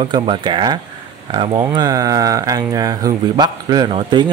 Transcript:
Quán cơm Bà Cả, món ăn hương vị Bắc rất là nổi tiếng.